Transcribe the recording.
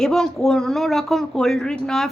এবং কোনো রকম কোল্ড ড্রিঙ্ক নয়।